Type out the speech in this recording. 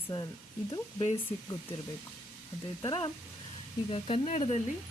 ಇದು ಬೇಸಿಕ್ ಗೊತ್ತಿರಬೇಕು. ಅದೇ ಥರ ಈಗ ಕನ್ನಡದಲ್ಲಿ.